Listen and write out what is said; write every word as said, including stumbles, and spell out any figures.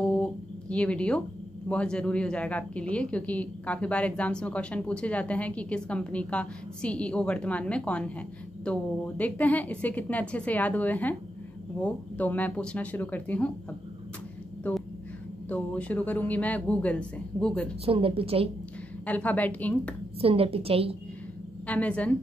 ये वीडियो बहुत ज़रूरी हो जाएगा आपके लिए, क्योंकि काफ़ी बार एग्जाम्स में क्वेश्चन पूछे जाते हैं कि किस कंपनी का सी ई ओ वर्तमान में कौन है। तो देखते हैं इसे कितने अच्छे से याद हुए हैं वो। तो मैं पूछना शुरू करती हूँ अब। तो तो शुरू करूँगी मैं गूगल से। Google, Sundar Pichai, Alphabet Inc, Sundar Pichai, Amazon.